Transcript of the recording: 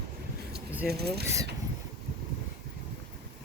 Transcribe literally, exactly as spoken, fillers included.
З'явилися.